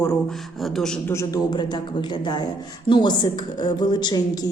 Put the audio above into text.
Дуже, дуже добре так виглядає. Носик величенький.